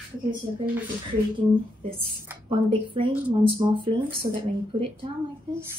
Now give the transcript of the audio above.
Because you're going to be creating this one big flame, one small flame, so that when you put it down like this,